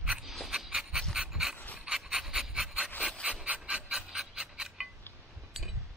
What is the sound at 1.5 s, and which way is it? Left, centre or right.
Pant, left.